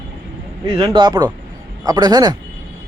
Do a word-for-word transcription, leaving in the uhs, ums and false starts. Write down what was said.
એ ઝંડો આપણો આપણે છે ને.